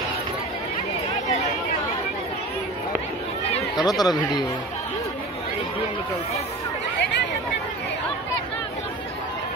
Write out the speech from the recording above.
तरह तरह वीडियो।